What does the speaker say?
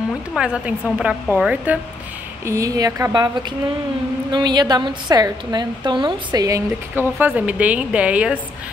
Muito mais atenção pra porta e acabava que não ia dar muito certo, né? Então não sei ainda o que que eu vou fazer. Me deem ideias.